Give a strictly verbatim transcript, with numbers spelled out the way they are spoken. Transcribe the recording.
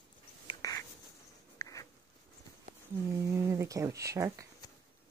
You the couch shark.